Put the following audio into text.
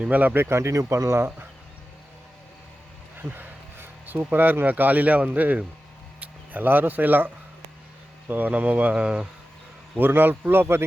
இனிமேல் அப்படியே கண்டினியூ பண்ணலாம். சூப்பராக இருக்குங்க. காலையில் வந்து எல்லோரும் செய்யலாம். ஸோ நம்ம ஒரு நாள் ஃபுல்லாக.